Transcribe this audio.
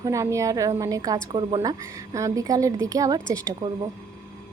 এখন আমি আর মানে কাজ করব না, বিকালের দিকে আবার চেষ্টা করব।